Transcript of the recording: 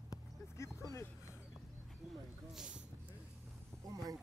Das gibt's doch nicht. Oh mein Gott. Oh mein.